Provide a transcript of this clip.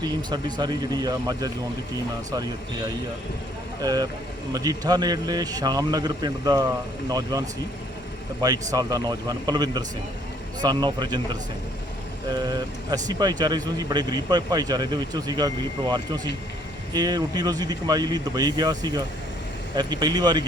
ٹیم ساڈی ساری جیہڑی آ ماجھا زون دی ٹیم آ، ساری ایتھے آئی آ۔ مجیٹھا نیڑلے شام نگر پنڈ دا نوجوان سی تے 22 سال دا نوجوان پلوندر سنگھ، سن of Rajinder Singh, SC بھائی چارے توں سی، بڑے غریب بھائی چارے دے وچوں سیگا، غریب پریوار چوں سی۔ ایہہ روٹی روزی دی کمائی لئی دبئی گیا سیگا، ایتکی پہلی وار ہی۔